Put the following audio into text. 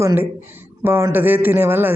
బాగుంటుంది తినేవాళ్ళు.